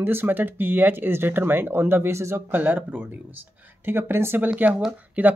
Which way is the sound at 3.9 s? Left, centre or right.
Right.